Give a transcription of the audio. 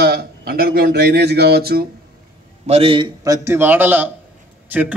Under ground drainage కావచ్చు, మరి ప్రతి వాడల చెట్లు.